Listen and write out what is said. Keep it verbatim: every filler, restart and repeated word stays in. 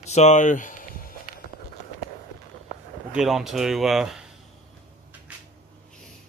So we'll get on to uh,